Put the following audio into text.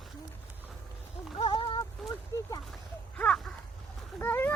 हा.